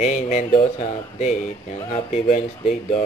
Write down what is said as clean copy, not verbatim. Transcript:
Maine Mendoza update. Yan, happy Wednesday daw.